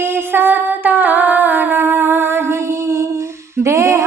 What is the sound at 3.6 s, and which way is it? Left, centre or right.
Music, right.